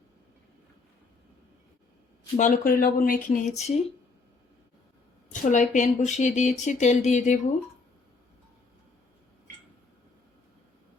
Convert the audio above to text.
ভালো করে লবণ মেখে নিয়েছি। ছোলায় প্যান বসিয়ে দিয়েছি, তেল দিয়ে দেব।